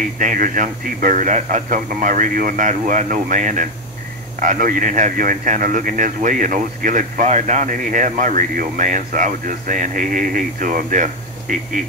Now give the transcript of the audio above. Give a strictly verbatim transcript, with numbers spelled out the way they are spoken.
Dangerous Young T-Bird. I, I talked to my radio or not who I know, man, and I know you didn't have your antenna looking this way, and old Skillet fired down, and he had my radio, man. So I was just saying, hey, hey, hey to him there.